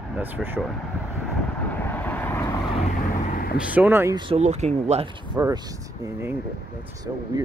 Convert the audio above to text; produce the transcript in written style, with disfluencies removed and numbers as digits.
That's for sure. I'm so not used to looking left first in English. That's so weird.